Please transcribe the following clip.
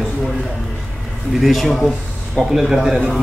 विदेशियों को पॉपुलर करते रहते हो।